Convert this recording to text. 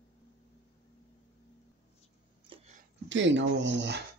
Okay, now we'll